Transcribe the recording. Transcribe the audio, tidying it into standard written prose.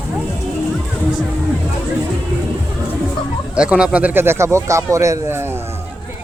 এখন আপনাদেরকে দেখাবো কাপড়ের।